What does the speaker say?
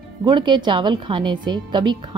गुड़ के चावल खाने से कभी।